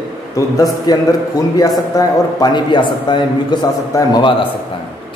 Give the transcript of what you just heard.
तो दस्त के अंदर खून भी आ सकता है और पानी भी आ सकता है, म्यूकस आ सकता है, मवाद आ सकता है।